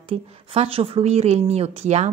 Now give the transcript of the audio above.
Faccio fluire il mio ti amo.